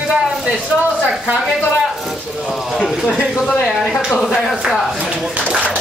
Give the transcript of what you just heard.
ターンで勝者影虎ということで、ありがとうございました。